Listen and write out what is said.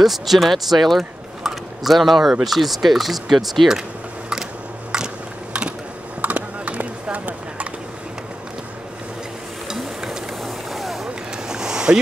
This Jeanette Saylor, because I don't know her, but she's a good skier. Are you